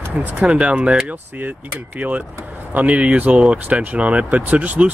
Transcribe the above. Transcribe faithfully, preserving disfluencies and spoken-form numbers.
It's kind of down there. You'll see it. You can feel it. I'll need to use a little extension on it, but so just loosen.